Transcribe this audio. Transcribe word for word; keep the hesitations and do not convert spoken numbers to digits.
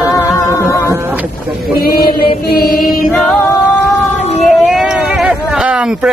Filipino, yes! Ang